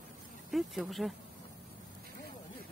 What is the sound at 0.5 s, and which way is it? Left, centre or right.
Speech, centre.